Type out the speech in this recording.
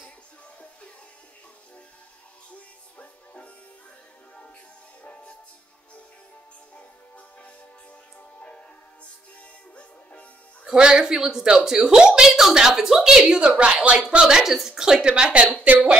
Choreography looks dope too. Who made those outfits? Who gave you the right? Like, bro, that just clicked in my head what they were wearing.